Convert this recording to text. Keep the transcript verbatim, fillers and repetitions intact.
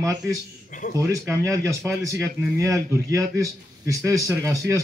Της, χωρίς καμιά διασφάλιση για την ενιαία λειτουργία της, τις θέσεις εργασίας.